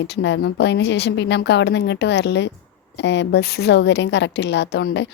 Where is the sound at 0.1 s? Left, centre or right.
Left.